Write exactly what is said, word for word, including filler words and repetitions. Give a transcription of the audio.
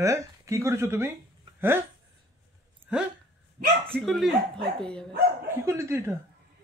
হ্যাঁ, কি করেছো তুমি? হ্যাঁ হ্যাঁ, কি করলি? ভয় পেয়ে যাবে। কি করলি তুই এটা?